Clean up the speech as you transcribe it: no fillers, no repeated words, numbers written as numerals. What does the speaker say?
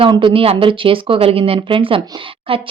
ఉంటుంది, అందరూ చేసుకోగలిగిందని ఫ్రెండ్స్.